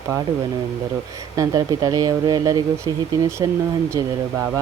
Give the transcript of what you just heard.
ಕಾಪಾಡುವನು ಎಂದರು. ನಂತರ ಪಿತಳೆಯವರು ಎಲ್ಲರಿಗೂ ಸಿಹಿ ತಿನಿಸನ್ನು ಹಂಚಿದರು. ಬಾಬಾ.